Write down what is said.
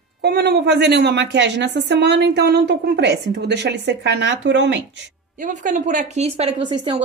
Como eu não vou fazer nenhuma maquiagem nessa semana, então eu não tô com pressa. Então, vou deixar ele secar naturalmente. Eu vou ficando por aqui, espero que vocês tenham gostado.